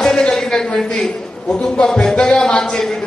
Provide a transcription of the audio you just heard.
కలిగినటువంటి కుటుంబ పెద్దగా మార్చేటువంటి.